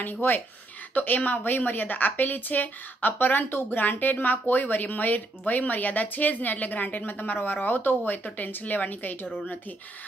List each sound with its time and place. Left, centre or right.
0.0 s speech: left
3.4 s speech: left
3.9 s speech: left